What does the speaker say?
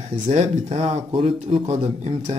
الحذاء بتاع كرة القدم إمتى؟